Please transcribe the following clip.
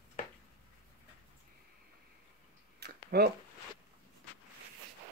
Well,